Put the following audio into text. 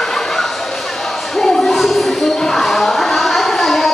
那个是起司猪排哦，然后他看到人家。